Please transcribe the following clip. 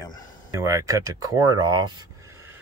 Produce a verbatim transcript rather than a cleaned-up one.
Anyway, I cut the cord off.